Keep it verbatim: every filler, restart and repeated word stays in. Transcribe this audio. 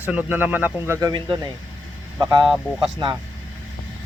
Sunod na naman akong gagawin doon eh. Baka bukas na.